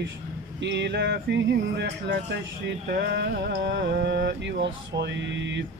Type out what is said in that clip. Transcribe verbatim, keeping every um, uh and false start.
إيلافهم رحلة الشتاء والصيف.